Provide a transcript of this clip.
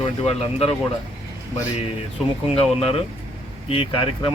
వాళ్ళందరూ కూడా మరి సుముఖంగా ఉన్నారు. ఈ కార్యక్రమం.